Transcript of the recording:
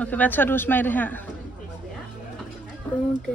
Okay, hvad tager du at smage det her?